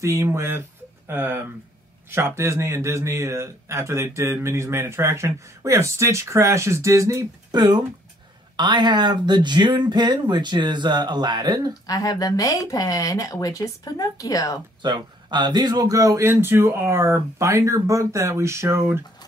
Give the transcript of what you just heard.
Theme with ShopDisney and Disney after they did Minnie's Main Attraction. We have Stitch Crashes Disney. Boom. I have the June pin, which is Aladdin. I have the May pin, which is Pinocchio. So these will go into our binder book that we showed.